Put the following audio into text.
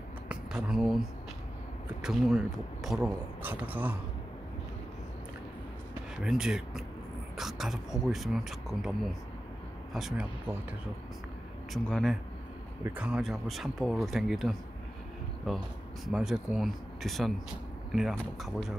달아놓은 그 등을 보러 가다가 왠지 가서 보고 있으면 자꾸 너무 가슴이 아플 것 같아서 중간에 우리 강아지하고 산보를 댕기던 만세공원 뒷산이나 한번 가보자.